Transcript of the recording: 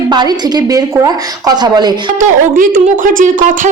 বাড়ি থেকে বের করার কথা বলে। তো অগ্নিত মুখার্জির কথা।